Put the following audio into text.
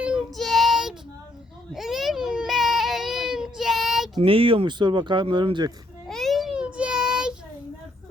Örümcek. Örümcek. Örümcek. Ne yiyormuş sor bakalım örümcek. Örümcek.